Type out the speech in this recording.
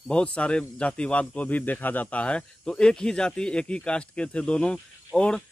बहुत सारे जातिवाद को भी देखा जाता है। तो एक ही जाति एक ही कास्ट के थे दोनों, और।